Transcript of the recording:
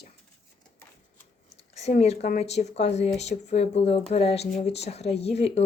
Семірка мечів вказує, щоб ви були обережні від шахраїв і